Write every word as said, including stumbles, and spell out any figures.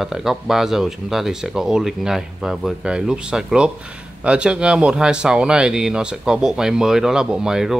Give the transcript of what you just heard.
Tại góc ba giờ của chúng ta thì sẽ có ô lịch ngày và với cái lúp Cyclops. Ở chiếc một hai sáu này thì nó sẽ có bộ máy mới, đó là bộ máy.